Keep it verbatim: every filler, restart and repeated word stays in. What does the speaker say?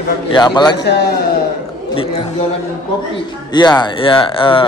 Ya, apalagi di, yang jualan kopi. Iya, ya. Uh,